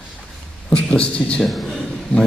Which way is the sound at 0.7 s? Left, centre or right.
Left.